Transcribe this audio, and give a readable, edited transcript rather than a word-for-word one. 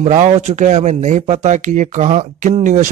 गुमराह हो चुके हैं। हमें नहीं पता कि ये कहाँ किन निवेशकों।